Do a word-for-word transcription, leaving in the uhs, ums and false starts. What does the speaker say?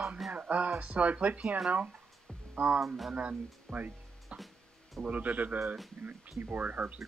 Oh man, uh, so I play piano, um, and then like a little bit of the you know, keyboard, harpsichord.